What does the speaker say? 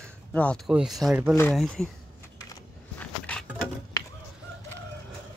रात को एक साइड पर ले आई थी।